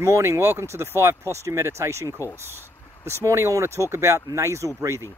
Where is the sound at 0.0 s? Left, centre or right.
Right.